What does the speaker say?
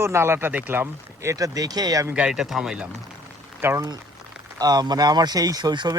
নালাটা দেখলাম, এটা দেখে আমি গাড়িটা থামাইলাম, কারণ মানে আমার সেই শৈশবের।